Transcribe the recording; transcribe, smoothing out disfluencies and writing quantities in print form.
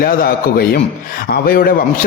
ഇല്ലാതാക്കുകയും അവയുടെ വംശ.